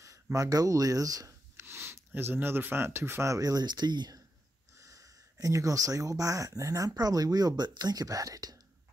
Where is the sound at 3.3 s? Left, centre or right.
Right.